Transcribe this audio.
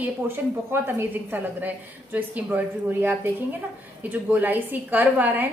ये पोर्शन बहुत अमेजिंग सा लग रहा है जो इसकी एम्ब्रॉयडरी हो रही है। आप देखेंगे ना, ये जो गोलाई सी कर्व आ रहा है।